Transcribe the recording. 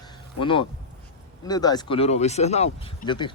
Воно не дасть кольоровий сигнал для тих,